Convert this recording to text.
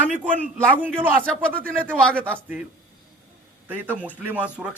आम्ही कोण लागून गेलो अशा पद्धतीने ते वागत असतील, तर इथं मुस्लिम असुरक्षित.